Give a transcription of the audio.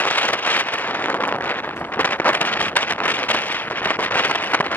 (no speech)